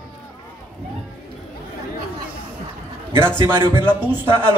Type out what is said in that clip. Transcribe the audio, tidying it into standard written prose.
Grazie Mario per la busta.